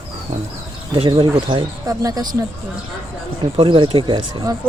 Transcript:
দেশের বাড়ি কোথায়? পাবনা কাশীনাথপুর। আপনার পরিবারে কে কে আছে? আমার।